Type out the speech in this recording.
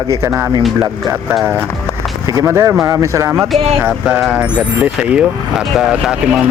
Ka ng aming vlog at sige Mother, maraming salamat Sige. At God bless sa iyo at sa ating mga.